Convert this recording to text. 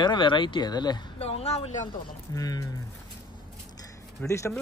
വേറെ വെറൈറ്റി അതല്ലേ? ലോങ് ആവില്ല എന്ന് തോന്നുന്നു. ഇവിടെ ഇഷ്ടംപോലെ.